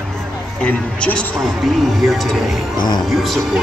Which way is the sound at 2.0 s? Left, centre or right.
Centre.